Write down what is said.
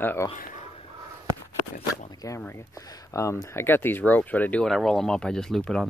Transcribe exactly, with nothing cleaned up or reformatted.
Uh-oh. Got something on the camera, I guess. Um, I got these ropes. What I do when I roll them up, I just loop it on.